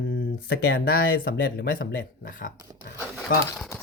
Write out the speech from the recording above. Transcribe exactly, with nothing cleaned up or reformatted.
สแกนได้สำเร็จหรือไม่สำเร็จนะครับอ่ะก็